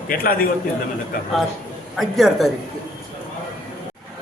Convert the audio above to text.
કેટલા દિવસથી તમે ધક્કા ખાઓ? આ 11 તારીખથી.